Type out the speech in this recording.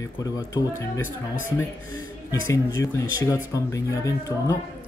これは当店レストランおすすめ2019年4月版ベニヤ弁当の。